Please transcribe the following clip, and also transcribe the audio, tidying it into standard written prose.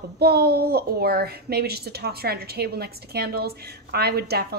A bowl, or maybe just to toss around your table next to candles. I would definitely